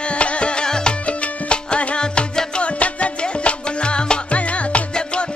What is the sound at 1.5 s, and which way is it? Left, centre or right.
Music, left.